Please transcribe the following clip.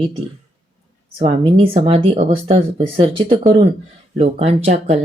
स्वामींनी समाधी अवस्था विसर्जित करून लोकांच्या.